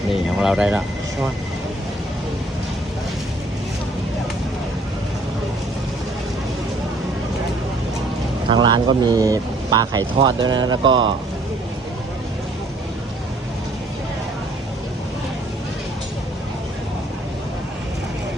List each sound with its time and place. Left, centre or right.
0.1 s speech: centre
8.4 s speech: centre